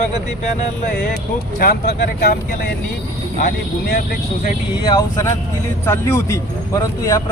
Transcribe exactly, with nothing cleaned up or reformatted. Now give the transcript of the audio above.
प्रगती पॅनल हे खूप छान प्रकारे काम केलं यांनी आणि भूमी अभिलेख सोसायटी ही अवसानात केली चालली होती, परंतु या.